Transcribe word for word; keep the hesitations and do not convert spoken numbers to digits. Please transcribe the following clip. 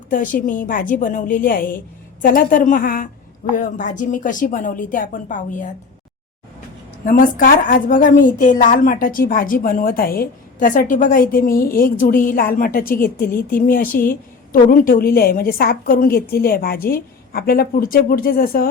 अशी मी भाजी बनवलेली आहे. चला तर मग हा भाजी मी कशी बनवली ते आपण पाहूयात. नमस्कार, आज बघा मी इथे लाल माठाची भाजी बनवत आहे. त्यासाठी बघा इथे मी एक जुडी लाल माठाची घेतलेली, ती मी अशी तोडून ठेवलेली आहे, म्हणजे साफ करून घेतलेली आहे भाजी. आपल्याला पुढचे पुढचे जसं.